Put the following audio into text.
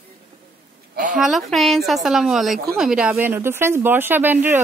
Hello friends, আসসালামু আলাইকুম। আমি রাবেয়া নুর। ফ্রেন্ডস, বর্ষা ব্র্যান্ডের।